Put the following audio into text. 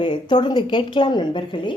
தொடர்ந்து கேட்கலாம் நண்பர்களே.